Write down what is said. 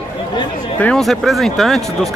Tem uns representantes dos